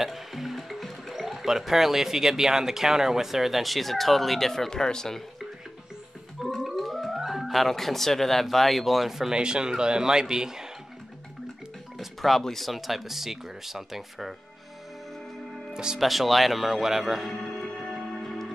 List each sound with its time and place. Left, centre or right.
0.0 s speech: centre
6.6 s speech: centre
9.3 s speech: right
12.0 s speech: centre
15.7 s speech: centre
16.0 s speech: centre
17.4 s music: centre